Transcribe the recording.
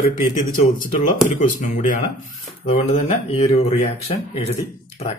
Repeat ചെയ്ത് ചോദിച്ചിട്ടുള്ള ഒരു ക്വസ്റ്റിനും കൂടിയാണ്. അതുകൊണ്ട് തന്നെ ഈ ഒരു റിയാക്ഷൻ എഴുതി പ്രാക്ടീസ്.